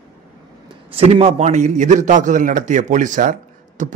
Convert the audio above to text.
Cinema பாணியில் எதிர் தாக்குதல் நடத்திய போலீசார்.